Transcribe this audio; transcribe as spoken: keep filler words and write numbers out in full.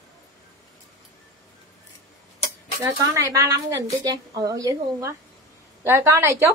Rồi con này ba mươi lăm nghìn cho Trang. Ôi ôi dễ thương quá. Rồi con này chốt.